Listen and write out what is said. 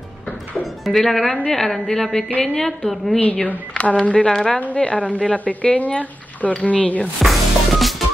Arandela grande, arandela pequeña, tornillo. Arandela grande, arandela pequeña, tornillo.